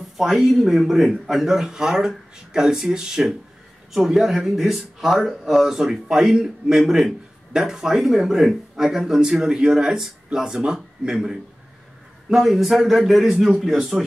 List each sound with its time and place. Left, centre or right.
0.2 s a man's voice: centre